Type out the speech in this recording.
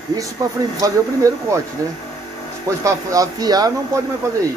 Isso para fazer o primeiro corte, né? Depois para afiar não pode mais fazer isso.